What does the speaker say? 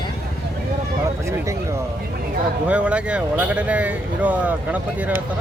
ಭಾಳ ಸೆಟ್ಟಿಂಗ್ ಒಂಥರ ಗುಹೆ ಒಳಗಡೆನೆ ಇರೋ ಗಣಪತಿ ಇರೋ ಥರ.